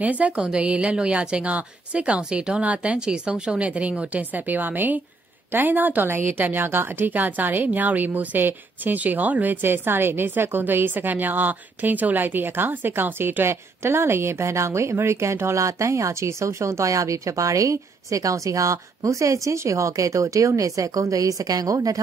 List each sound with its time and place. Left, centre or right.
0.0 s a woman's voice: right